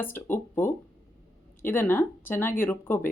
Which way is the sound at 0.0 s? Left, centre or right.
Centre.